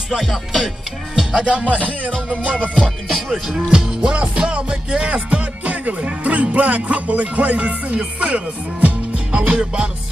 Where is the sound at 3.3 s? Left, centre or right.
Centre; by 8.9 s right.